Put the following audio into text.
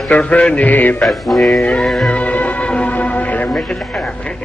طفني فاتني. مش الحرام.